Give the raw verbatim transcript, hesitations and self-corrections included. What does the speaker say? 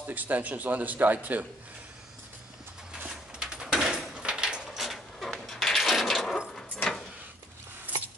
Extensions on this guy too.